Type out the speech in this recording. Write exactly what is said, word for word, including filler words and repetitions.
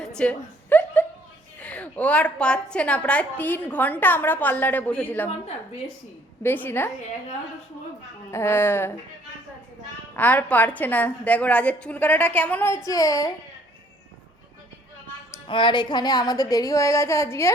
ও আর পাচ্ছে না। প্রায় তিন ঘন্টা আমরা পার্লারে বসেছিলাম। বেশি। বেশি না? হ্যাঁ, আর পারছে না। দেখো রাজের চুল কাটাটা কেমন হয়েছে। আর এখানে আমাদের দেরি হয়ে গেছে আজকে।